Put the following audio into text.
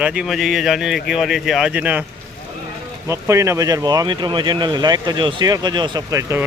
હરાજીમાં જઈએ, જાણી લઈએ કેવા રહે છે આજના મગફળીના બજાર ભાવ. આ મિત્રો, ચેનલને લાઈક કરજો, શેર કરજો, સબસ્ક્રાઈબ કરજો.